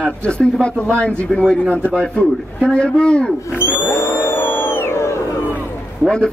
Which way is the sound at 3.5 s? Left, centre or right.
Left.